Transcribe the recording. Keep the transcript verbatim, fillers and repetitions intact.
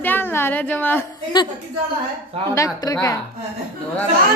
ध्यान ला रहा जमा डॉक्टर का।